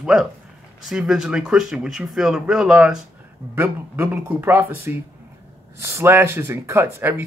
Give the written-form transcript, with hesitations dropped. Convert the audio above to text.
Well. See, Vigilant Christian, what you fail to realize, biblical prophecy slashes and cuts everything.